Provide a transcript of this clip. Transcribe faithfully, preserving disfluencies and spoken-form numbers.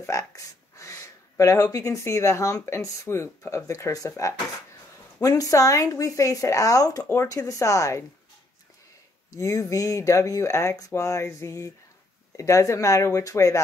X. But I hope you can see the hump and swoop of the cursive X. When signed, we face it out or to the side. U, V, W, X, Y, Z. It doesn't matter which way that.